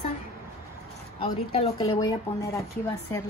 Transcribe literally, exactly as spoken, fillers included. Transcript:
Ahorita lo que le voy a poner aquí va a ser